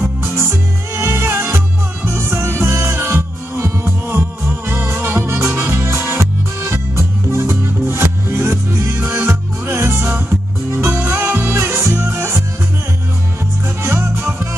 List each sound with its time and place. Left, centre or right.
0.4 s music: right
13.8 s music: right